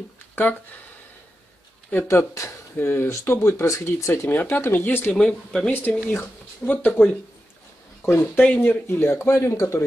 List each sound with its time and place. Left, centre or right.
0.4 s speech: left
2.0 s speech: left
2.8 s speech: left
4.3 s speech: left
5.1 s speech: centre
5.7 s speech: left
8.2 s speech: centre
8.5 s speech: left